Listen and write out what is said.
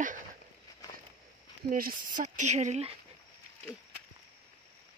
मेरो साथीहरूलाई।